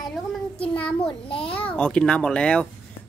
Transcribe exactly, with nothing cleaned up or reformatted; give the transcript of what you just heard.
แล้วก็มันกินน้ำหมดแล้ว อ๋อกินน้ำหมดแล้ว